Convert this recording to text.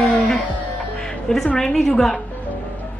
Jadi sebenarnya ini juga.